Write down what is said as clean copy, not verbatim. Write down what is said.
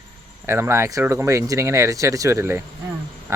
നമ്മൾ ആക്സിലേറ്റർ കൊടുക്കുമ്പോൾ എഞ്ചിൻ ഇങ്ങനെ അരച്ചരച്ച് വരില്ലേ?